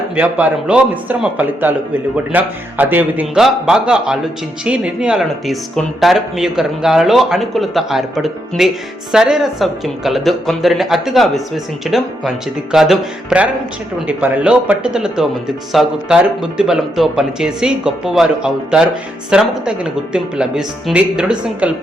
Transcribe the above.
వ్యాపారంలో మిశ్రమ ఫలితాలు వెలువడిన అదేవిధంగా బాగా ఆలోచించి నిర్ణయాలను తీసుకుంటారు. మీ యొక్క రంగాలలో అనుకూలత ఏర్పడుతుంది. శరీర సౌఖ్యం కలదు. కొందరిని అతిగా విశ్వసించడం మంచిది కాదు. ప్రారంభించినటువంటి పనుల్లో పట్టుదలతో ముందుకు సాగుతారు. బుద్ధిబలంతో పనిచేసి గొప్పవారు అవుతారు. శ్రమకు తగిన గుర్తింపు లభిస్తుంది. దృఢ సంకల్పం.